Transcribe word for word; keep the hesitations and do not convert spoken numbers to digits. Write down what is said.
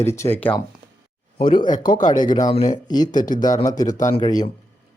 ധരിച്ചേക്കാം. ഒരു എക്കോകാർഡിയോഗ്രാമിന് ഈ തെറ്റിദ്ധാരണ തിരുത്താൻ കഴിയും.